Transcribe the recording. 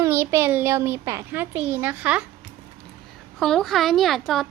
นี้เป็น Realme 8 5G นะคะ ของลูกค้าเนี่ยจอ